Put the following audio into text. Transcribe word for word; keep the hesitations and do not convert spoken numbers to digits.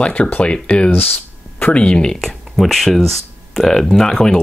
Selector plate is pretty unique, which is uh, not going to